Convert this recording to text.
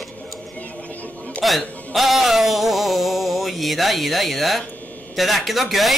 Oi. Åh, gi deg, gi deg, gi deg. Det er ikke noe gøy.